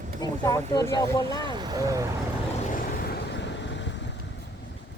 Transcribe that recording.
วิ่งสามตัวเดียวบนล่าง เออ